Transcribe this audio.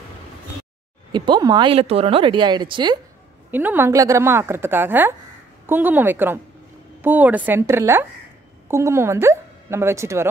இப்போது மாயில தோரணம் ரெடி ஆயிடுச்சு. இன்னும் மங்களகரமாக ஆக்கிறதுக்காக குங்குமம் வைக்கிறோம். பூவோட சென்டரில் குங்குமம் வந்து நம்ம வச்சுட்டு வரோம்.